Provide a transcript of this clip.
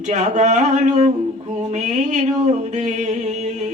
Zagallo ঘুমের দেশ।